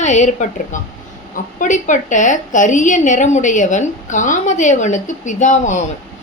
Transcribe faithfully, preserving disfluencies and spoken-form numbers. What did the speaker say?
ஏற்பட்டிருக்கான். அப்படிப்பட்ட கரிய நிறமுடையவன் காமதேவனுக்கு பிதாவான்.